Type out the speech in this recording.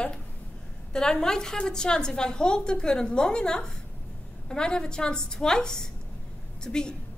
That I might have a chance, if I hold the current long enough, I might have a chance twice to be